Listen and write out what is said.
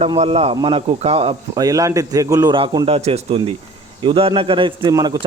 వల్ల మనకు ఎలాంటి తెగుళ్ళు రాకుండా చేస్తుంది. ఉదాహరణకు మనకు.